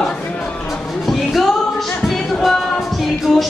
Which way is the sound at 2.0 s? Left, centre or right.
Centre.